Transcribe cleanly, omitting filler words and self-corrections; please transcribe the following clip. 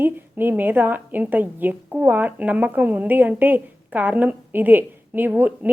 నీ మీద ఇంత ఎక్కువ నమ్మకం ఉంది అంటే కారణం ఇదే. నీవు.